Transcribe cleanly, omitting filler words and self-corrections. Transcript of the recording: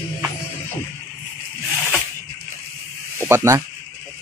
Upat na.